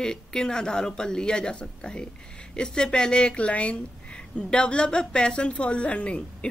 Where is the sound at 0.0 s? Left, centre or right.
Centre.